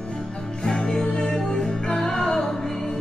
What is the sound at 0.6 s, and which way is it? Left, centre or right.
Music, centre.